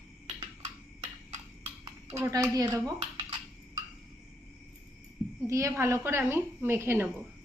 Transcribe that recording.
পুরোটাই দিয়ে দেবো। দিয়ে ভালো করে আমি মেখে নেব।